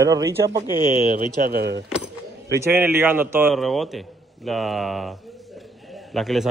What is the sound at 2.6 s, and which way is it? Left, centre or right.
A man's voice, centre.